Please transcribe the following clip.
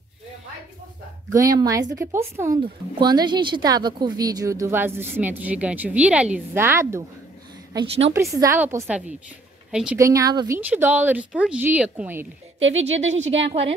Ganha mais do que postar. Ganha mais do que postando. Quando a gente tava com o vídeo do vaso de cimento gigante viralizado, a gente não precisava postar vídeo. A gente ganhava 20 dólares por dia com ele. Teve dia da gente ganhar 40.